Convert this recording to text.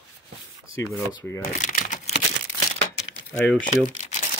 Let's see what else we got. IO shield.